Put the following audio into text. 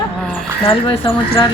40 సంవత్సరాలు.